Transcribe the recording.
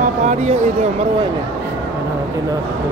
پہاڑی ہے، اے دیما مروہ نے۔